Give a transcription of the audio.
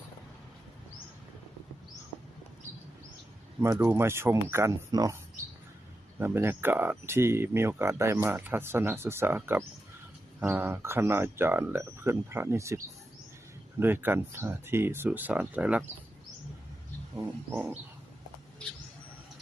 มาดูมาชมกันเนาะ ในบรรยากาศที่มีโอกาสได้มาทัศนศึกษากับ คณาจารย์และเพื่อนพระนิสิต ด้วยกันที่สุสานไตรลักษณ์